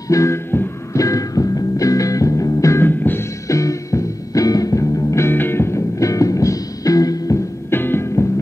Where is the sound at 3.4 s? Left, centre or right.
Left.